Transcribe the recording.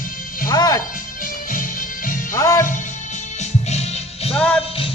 8, 8, 7.